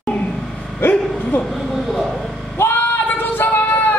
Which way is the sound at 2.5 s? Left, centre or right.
Left.